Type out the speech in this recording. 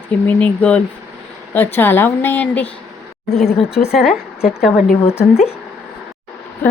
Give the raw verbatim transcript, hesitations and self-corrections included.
Mini golf చాలా ఉన్నాయండి. ఇదిగో చూసారా, జట్కా బండి పోతుంది.